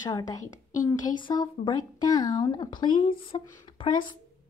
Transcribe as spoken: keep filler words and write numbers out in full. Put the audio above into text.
فشار دهید. In case of breakdown, please press.